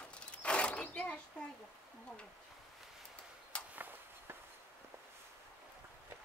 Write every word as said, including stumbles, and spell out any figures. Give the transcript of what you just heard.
Ite hashtag.